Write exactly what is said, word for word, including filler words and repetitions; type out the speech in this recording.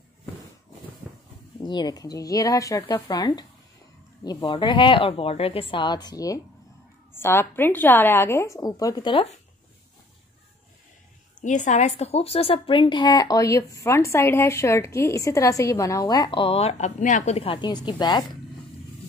ये देखें जी, ये रहा शर्ट का फ्रंट, ये बॉर्डर है और बॉर्डर के साथ ये सारा प्रिंट जा रहा है आगे ऊपर की तरफ। ये सारा इसका खूबसूरत सा प्रिंट है और ये फ्रंट साइड है शर्ट की, इसी तरह से ये बना हुआ है। और अब मैं आपको दिखाती हूँ इसकी बैक।